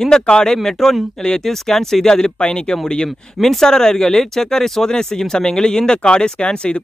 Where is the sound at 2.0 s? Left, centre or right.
Left.